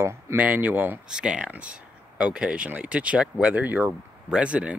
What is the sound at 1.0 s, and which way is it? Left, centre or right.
Speech, centre.